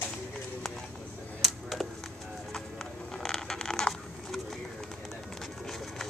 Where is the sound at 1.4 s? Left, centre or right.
Centre.